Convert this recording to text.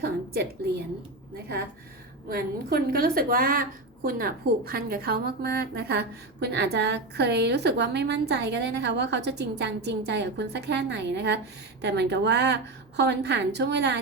ของ7เหรียญนะคะ เหมือนคุณก็รู้สึกว่าคุณอะผูกพันกับเขามากๆนะคะ คุณอาจจะเคยรู้สึกว่าไม่มั่นใจก็ได้นะคะ ว่าเขาจะจริงจังจริงใจกับคุณสักแค่ไหนนะคะ แต่เหมือนกับว่าพอมันผ่านช่วงเวลา